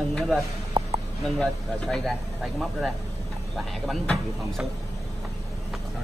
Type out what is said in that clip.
Nâng nó lên, nâng lên rồi xoay ra, xoay cái móc đó ra và hạ cái bánh dự phòng xuống.